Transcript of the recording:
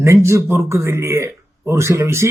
நெஞ்சு பொறுக்குது இல்லையே. ஒரு சில விஷயம்.